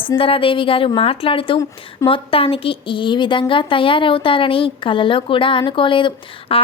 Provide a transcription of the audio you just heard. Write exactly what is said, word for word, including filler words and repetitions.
వసుంధరాదేవి గారు మాట్లాడుతూ, మొత్తానికి ఈ విధంగా తయారవుతారని కలలో కూడా అనుకోలేదు.